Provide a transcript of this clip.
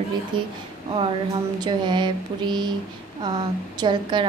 रही थी और हम जो है पूरी चल कर।